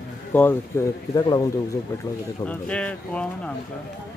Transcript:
कित्याक लागून ते उजो पेटलो कितें खबर? ते कळोंक ना आमकां.